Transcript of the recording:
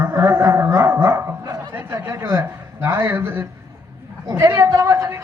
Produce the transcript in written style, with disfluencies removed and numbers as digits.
கேட்கல நான் எது தெரியாதனமா சொல்லி.